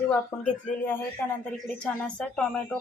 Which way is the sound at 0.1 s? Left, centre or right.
Centre.